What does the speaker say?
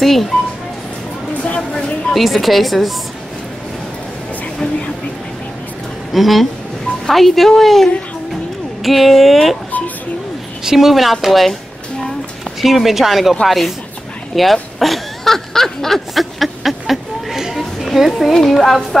See. Is that really how These are cases. Is that really how big my baby's got? Mm-hmm. How you doing? Good, how are you? Good. She's huge. She moving out the way. Yeah. She even been trying to go potty. That's right. Yep. Good seeing you outside.